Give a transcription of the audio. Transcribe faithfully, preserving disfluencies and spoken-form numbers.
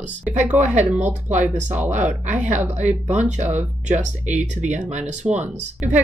If I go ahead and multiply this all out, I have a bunch of just a to the n minus ones. In fact,